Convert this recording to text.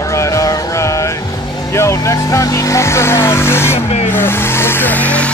All right, all right. Yo, next time he comes around, do me a favor. Put your hands.